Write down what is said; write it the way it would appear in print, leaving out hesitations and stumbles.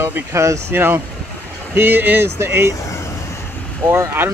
Because, you know, he is the 8th, or I don't